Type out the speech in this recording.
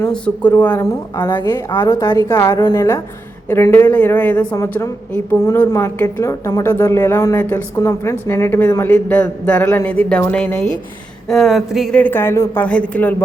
శుక్రవారము, అలాగే 6వ తారీఖు 6వ నెల 2025 సంవత్సరం. ఈ పుంగనూరు మార్కెట్లో టమాటో ధరలు ఎలా ఉన్నాయో తెలుసుకుందాం ఫ్రెండ్స్. నిన్నటి మీద మళ్ళీ ధరలు అనేది డౌన్ అయినాయి. 3 గ్రేడ్ కాయలు 15 కిలోల.